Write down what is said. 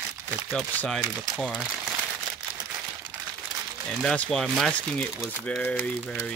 The top side of the car. And that's why masking it was very, very